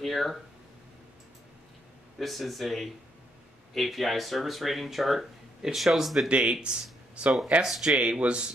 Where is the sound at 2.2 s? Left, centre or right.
Centre.